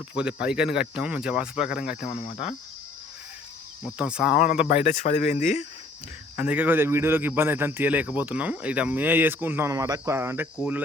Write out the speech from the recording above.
కొద్దిగా పైకని కట్టినాం, మంచిగా వాస్తు ప్రకారం కట్టినాం అనమాట. మొత్తం సామాన్ అంతా బయట వచ్చి పడిపోయింది. అందుకే కొద్దిగా వీడియోలోకి ఇబ్బంది అవుతుంది, తీయలేకపోతున్నాం. ఇక మేమే చేసుకుంటున్నాం అనమాట. అంటే కూలీలు.